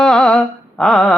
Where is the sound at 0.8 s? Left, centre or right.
Centre.